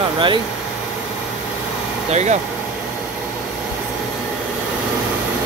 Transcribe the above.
Ready? There you go.